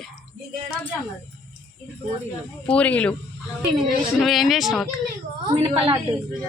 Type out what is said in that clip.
పూరీలు. నువ్వేం చేసినావు అక్క? మినపలడ్డు.